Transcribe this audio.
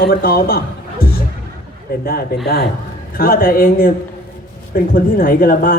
อบตเปล่า เป็นได้เป็นได้ ครับ ว่าแต่เองเนี่ยเป็นคนที่ไหนกันละบ้าน